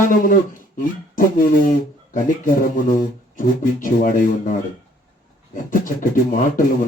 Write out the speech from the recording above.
నిత్యమును కనికరమును చూపించేవాడై ఉన్నాడు. ఎంత చక్కటి మాటలు.